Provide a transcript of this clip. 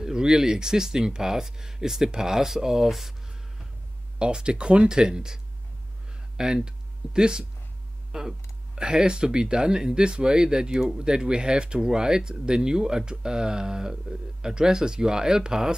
really existing path, it's the path of the content. And this has to be done in this way that we have to write the new addresses URL path.